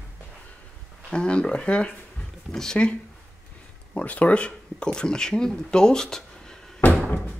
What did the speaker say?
And right here, let me see, more storage, coffee machine, toast.